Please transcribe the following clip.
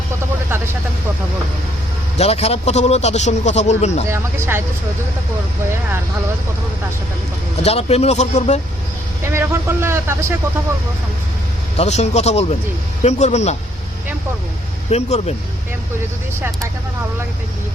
কথা বলবে তাদের সাথে আমি কথা বলবো না। যারা খারাপ কথা বলবে তাদের সঙ্গে কথা বলবেন না। যে আমাকে সাহায্য সহযোগিতা করবে আর ভালোভাবে কথা বলবে তার সাথে আমি কথা বলবো। আর যারা প্রেমের অফার করবে? প্রেমের অফার করলে তাদের সাথে কথা বলবো, সমস্যা নেই। তাদের সঙ্গে কথা বলবেন? জি। প্রেম করবেন না? প্রেম করবো। প্রেম করবেন? প্রেম করে যদি তাকে আমার ভালো লাগে তাহলে বিয়ে।